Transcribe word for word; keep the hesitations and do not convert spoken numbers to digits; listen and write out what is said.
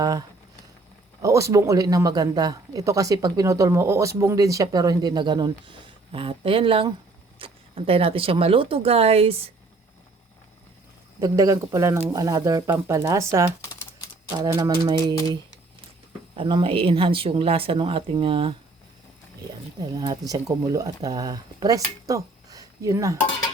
Uusbong uli ng maganda. Ito kasi pag pinutol mo, uusbong din siya pero hindi na ganun. At ayan lang. Antayin natin siyang maluto, guys. Dagdagan ko pala ng another pampalasa para naman may ano, mai-enhance yung lasa ng ating uh, ayan, antayin lang natin siyang kumulo at uh, presto. Yun na.